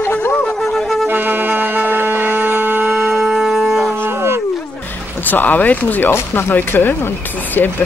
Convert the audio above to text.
Und zur Arbeit muss ich auch nach Neukölln und das ist die